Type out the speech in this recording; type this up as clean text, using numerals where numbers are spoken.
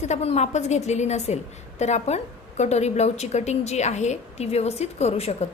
आपण मापच घेतलेली नसेल तर आपण कटोरी ब्लाऊजची कटिंग जी आहे ती व्यवस्थित करू शकत.